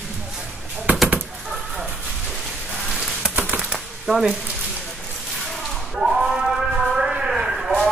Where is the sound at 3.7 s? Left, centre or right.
Centre.